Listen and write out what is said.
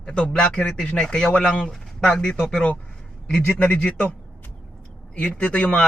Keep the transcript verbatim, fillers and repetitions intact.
Ito, Black Heritage Night. Kaya walang tag dito pero legit na legit to. Yun, ito yung mga